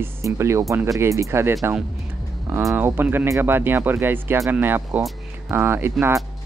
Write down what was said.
Simply open करके दिखा देता हूँ। ओपन करने के बाद यहाँ पर गाइस क्या करना है आपको, इतना।